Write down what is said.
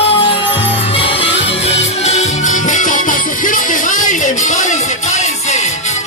Quiero que bailen, párense, párense.